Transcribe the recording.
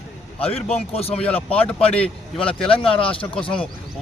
ఆవిర్భావం కోసం ఇవాళ పాటుపడి ఇవాళ తెలంగాణ రాష్ట్రం కోసం.